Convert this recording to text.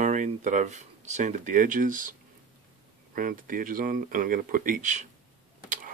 That I've sanded the edges, rounded the edges on, and I'm going to put each.